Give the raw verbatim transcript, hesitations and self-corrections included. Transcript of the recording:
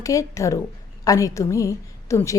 ठरो आणि तुम्ही तुमचे.